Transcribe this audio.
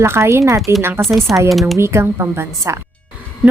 Talakayin natin ang kasaysayan ng wikang pambansa.